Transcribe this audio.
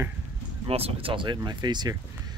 It's also hitting my face here.